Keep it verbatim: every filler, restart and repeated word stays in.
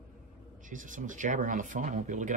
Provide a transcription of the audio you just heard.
Jeez, if someone's jabbering on the phone, I won't be able to get